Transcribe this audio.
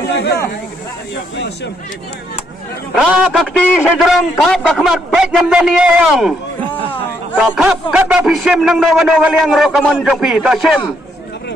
Rah ka kti shajrong, khap ka khmat, peit ngam don ei ei ong. To khap katba phi shim nangno kano ka liang ruh ka mon jong phi, to shim.